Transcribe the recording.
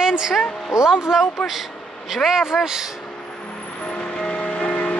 Mensen, landlopers, zwervers.